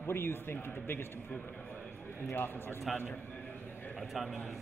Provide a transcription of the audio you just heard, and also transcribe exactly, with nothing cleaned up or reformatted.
What do you think the biggest improvement in the offense is from last Our timing. year? Our timing is.